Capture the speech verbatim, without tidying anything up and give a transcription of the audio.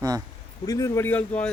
ஆ. குடிநீர் வடிகால்.